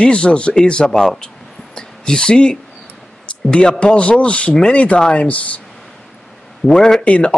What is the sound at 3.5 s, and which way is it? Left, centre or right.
Speech, centre.